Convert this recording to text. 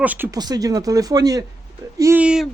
Трошки посидів на телефоні і.